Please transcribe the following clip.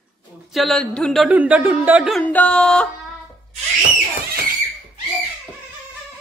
चलो ढूंढो ढूंढो ढूंढो ढूंढो।